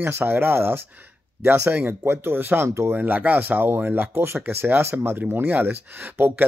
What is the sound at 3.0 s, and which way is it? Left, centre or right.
Speech, right.